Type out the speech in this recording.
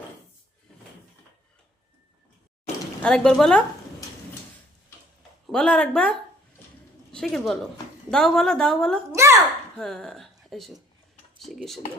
আরেকবার বলো, বলো আরেকবার, শিগগির বলো, দাও বলো, দাও বলো। হ্যাঁ, এসো শিগগির শিগগির।